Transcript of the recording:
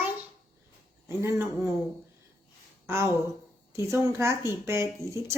ไอ้นั่นนกงูเอาที่สงขลาที่8 23